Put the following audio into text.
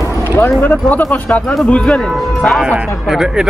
Blogging করতে কত কষ্ট আপনারা তো বুঝবেনই না। এটা।